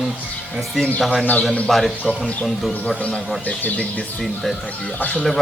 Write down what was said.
চিন্তা হয় না জানি বাড়িতে কখন কোন দুর্ঘটনা ঘটে, সেদিক দিয়ে চিন্তায় থাকি। আসলে।